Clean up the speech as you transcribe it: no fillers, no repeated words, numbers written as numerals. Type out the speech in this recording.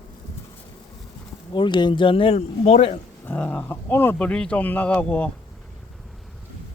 올게 이제 내일 모레, 오늘 벌이 좀 나가고.